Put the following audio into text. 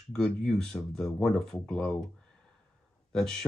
Good use of the wonderful glow that